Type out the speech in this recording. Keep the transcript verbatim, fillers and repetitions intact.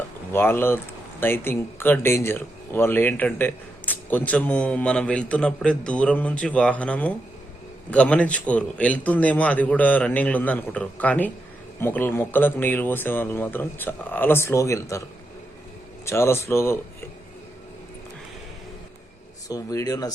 వాళ్ళ అయితే ఇంకా డేంజర్. వాళ్ళు ఏంటంటే కొంచెము మనం వెళ్తున్నప్పుడే దూరం నుంచి వాహనము గమనించుకోరు, వెళ్తుందేమో అది కూడా రన్నింగ్లో ఉంది అనుకుంటారు. కానీ మొక్కలు మొక్కలకు నీళ్ళు పోసే వాళ్ళు మాత్రం చాలా స్లోగా వెళ్తారు, చాలా స్లోగా. సో వీడియో నచ్చితే.